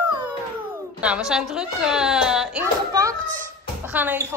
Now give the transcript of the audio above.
Nou, we zijn druk ingepakt. We gaan even